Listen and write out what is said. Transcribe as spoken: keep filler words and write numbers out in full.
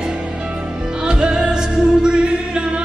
A descubrir.